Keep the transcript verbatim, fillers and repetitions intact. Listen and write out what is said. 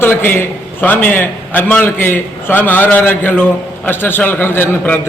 భక్తులకి, స్వామి అభిమానులకి స్వామి ఆరోగ్యాలు అష్టశాలు కలజని ప్రార్థన.